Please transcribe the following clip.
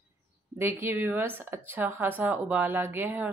देखिए व्यूअर्स, अच्छा खासा उबाल आ गया है और।